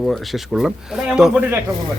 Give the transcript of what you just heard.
শেষ করলাম। এটা এমন বডির একটা গরু।